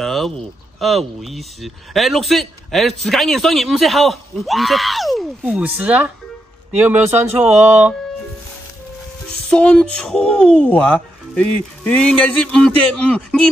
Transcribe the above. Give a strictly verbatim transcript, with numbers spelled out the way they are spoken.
二五二五一十，哎，六十，哎，自家人算你五十好，五十，五十啊？你有没有算错哦？算错啊？哎，应该是五点五，你。